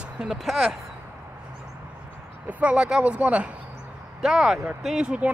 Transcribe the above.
In the past, it felt like I was going to die or things were going